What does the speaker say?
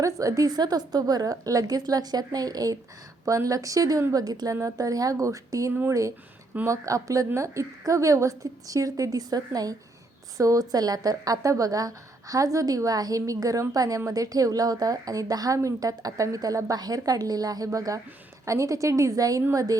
खरंच दिसत असतो बरं, लगेच लक्षात नाही येत, पण लक्ष देऊन बघितलं ना तर ह्या गोष्टींमुळे मग आपलं ना इतकं व्यवस्थितशीर ते दिसत नाही. सो चला तर आता बघा, हा जो दिवा आहे मी गरम पाण्यामध्ये ठेवला होता आणि 10 मिनिटात आता मी त्याला बाहेर काढलेला आहे बघा. आणि त्याच्या डिझाईनमध्ये.